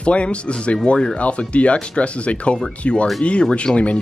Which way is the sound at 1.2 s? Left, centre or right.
Left.